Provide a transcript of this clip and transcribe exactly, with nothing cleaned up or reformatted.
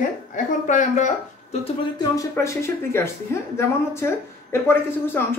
এখন প্রায় আমরা তথ্য প্রযুক্তি অংশের প্রায় শেষের দিকে আসছি। হ্যাঁ, যেমন হচ্ছে এরপরে কিছু কিছু অংশ।